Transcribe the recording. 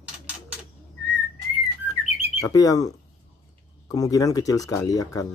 Tapi yang kemungkinan kecil sekali akan